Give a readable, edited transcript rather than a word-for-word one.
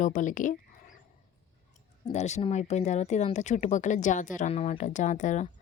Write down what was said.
లోపలికి. దర్శనం అయిపోయిన తర్వాత ఇదంతా చుట్టుపక్కల జాతర అన్నమాట. జాతర.